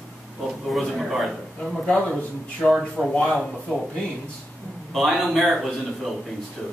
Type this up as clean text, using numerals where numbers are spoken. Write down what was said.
Well, or was it MacArthur? MacArthur was in charge for a while in the Philippines. Well, I know Merritt was in the Philippines too.